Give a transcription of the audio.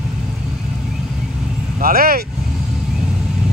Dale.